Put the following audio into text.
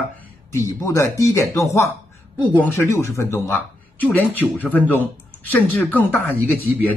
底部的低点钝化，不光是60分钟啊，就连90分钟，甚至更大一个级别。